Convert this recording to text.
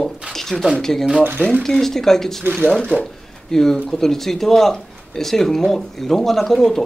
基地負担の軽減は連携して解決すべきであるということについては、政府も異論がなかろうと。